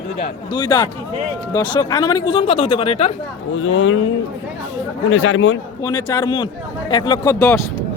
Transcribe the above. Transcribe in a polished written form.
দুই দাঁত। দর্শক, আনুমানিক ওজন কত হতে পারে এটার? ওজন 3.75 মন। 3.75 মন, 1,10,000।